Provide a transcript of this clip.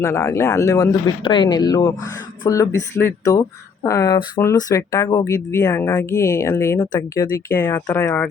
ಆಗಲೇ ಅಲ್ಲಿ ಒಂದು ಬಿಟ್ಟರೆ ಇನ್ನೆಲ್ಲೂ ಫುಲ್ಲು ಬಿಸಿಲಿತ್ತು, ಫುಲ್ಲು ಸ್ವೆಟ್ಟಾಗಿ ಹೋಗಿದ್ವಿ. ಹಂಗಾಗಿ ಅಲ್ಲೇನು ತೆಗಿಯೋದಕ್ಕೆ ಆ ಥರ.